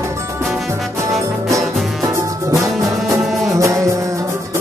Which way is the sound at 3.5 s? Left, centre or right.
Right.